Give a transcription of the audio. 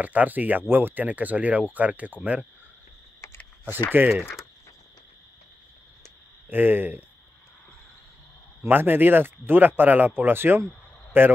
Hartarse y a huevos tiene que salir a buscar qué comer. Así que más medidas duras para la población, pero.